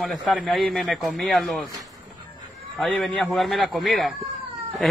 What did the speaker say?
Molestarme ahí, me comía los... Ahí venía a jugarme la comida.